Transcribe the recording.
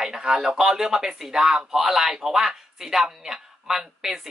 นะคะ แล้วก็เลือกมาเป็นสีดำเพราะอะไร เพราะว่าสีดำเนี่ยมันเป็นสี